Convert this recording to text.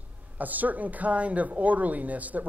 A certain kind of orderliness that